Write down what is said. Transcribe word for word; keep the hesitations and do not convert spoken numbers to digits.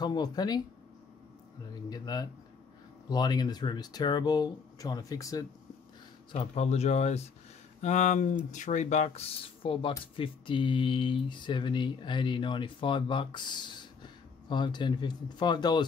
Commonwealth penny. I don't know if you can get that. The lighting in this room is terrible. I'm trying to fix it, so I apologize. Um, three bucks, four bucks, fifty, seventy, eighty, ninety, five bucks, five, ten, fifteen, five dollars.